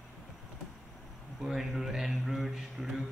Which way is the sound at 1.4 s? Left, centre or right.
Centre.